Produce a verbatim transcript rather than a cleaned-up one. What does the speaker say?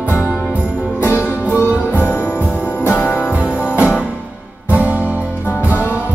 Is it wood?